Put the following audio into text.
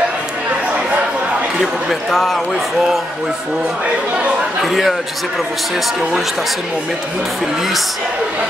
Queria cumprimentar, oi vó, oi vô. Queria dizer para vocês que hoje está sendo um momento muito feliz.